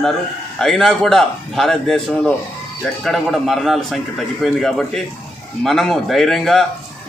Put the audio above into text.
అయినా కూడా భారతదేశంలో ఎక్కడ కూడా మరణాల సంఖ్య తగ్గిపోయింది. కాబట్టి మనము ధైర్యంగా.